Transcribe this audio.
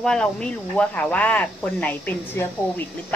ว่าเราไม่รู้อะค่ะว่าคนไหนเป็นเชื้อโควิดหรือเปล่า